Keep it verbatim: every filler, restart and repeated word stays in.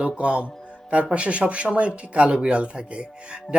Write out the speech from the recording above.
কম। তার পাশে সবসময় একটি কালো বিড়াল থাকে।